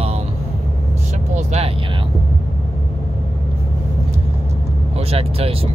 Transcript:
Simple as that, you know. I wish I could tell you some